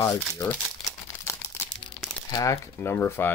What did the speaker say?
Here. Pack number 5.